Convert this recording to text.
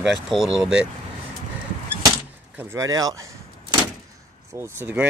I just pull it a little bit. Comes right out, folds to the ground.